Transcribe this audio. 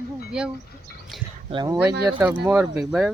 એટલે હું વહી ગયો તો મોરબી, બરાબર.